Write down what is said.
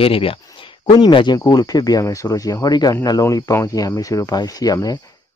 တဲ့ဗျ။ကိုညီမြချင်းကိုလို့ဖြစ်ပြရမယ်ဆိုလို့ရှိရင်ဟောဒီကနှစ်လုံးလေးပေါင်းခြင်းရမိတ်ဆွေတို့ဘာရှိရမလဲ။